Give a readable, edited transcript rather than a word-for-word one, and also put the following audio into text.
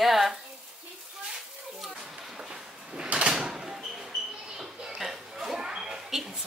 Yeah. Eating some.